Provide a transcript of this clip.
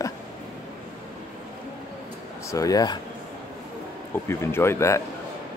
So yeah, hope you've enjoyed that.